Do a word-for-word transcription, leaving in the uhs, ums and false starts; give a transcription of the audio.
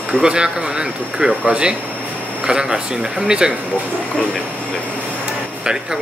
그거 생각하면은 도쿄역까지 가장 갈 수 있는 합리적인 방법입니다. 그렇네요. 네. 나리타.